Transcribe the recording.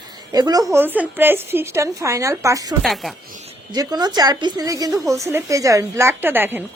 এগুলো wholesale price fixed and final 500 টাকা। যে কোনো 4 পিস নিলে কিন্তু হোলসেলে পেয়ে যাবেন। ব্ল্যাকটা দেখেন।